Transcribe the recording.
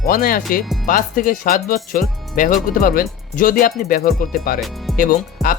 অনায়াসে 5 থেকে 7 বছর ব্যবহার করতে পারবেন যদি আপনি ব্যবহার করতে পারেন। এবং।